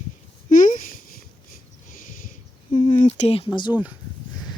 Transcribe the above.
М? Ти, мазун.